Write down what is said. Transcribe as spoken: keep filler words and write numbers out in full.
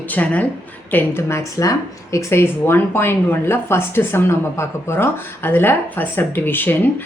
Channel tenth மேக்ஸில் exercise one point ஒனில் first some நம்ம பார்க்க போகிறோம். அதில் ஃபஸ்ட் சப்டிவிஷன்.